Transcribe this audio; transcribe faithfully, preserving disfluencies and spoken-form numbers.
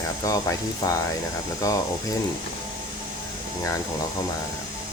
นะครับก็ไปที่ไฟล์นะครับ แล้วก็ Open งานของเราเข้ามานะครับ